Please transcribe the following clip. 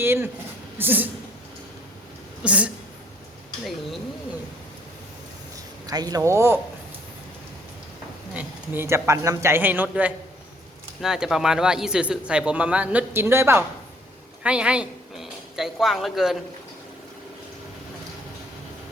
น นี่ ไคโล นี่มีจะปันน้ำใจให้นุชด้วย น่าจะประมาณว่าอีซึใส่ผมมานุชกินด้วยเปล่า ให้แหมใจกว้างเหลือเกิน